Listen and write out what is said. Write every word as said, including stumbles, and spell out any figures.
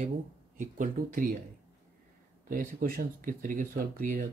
वो equal to three आए। तो ऐसे क्वेश्चन किस तरीके से सॉल्व किए जाते हैं।